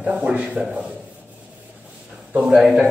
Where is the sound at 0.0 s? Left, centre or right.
Right.